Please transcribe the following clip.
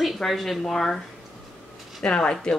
Sleek version more than I like the